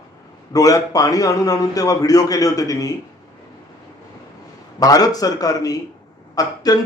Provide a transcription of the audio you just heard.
डोळ्यात पाणी आणून आणून तेव्हा व्हिडिओ केले होते तिने. भारत सरकारनी अत्यंत.